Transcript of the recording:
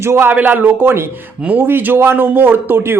જોવા આવેલા લોકોની મૂવી જોવાનું મૂડ તૂટ્યું.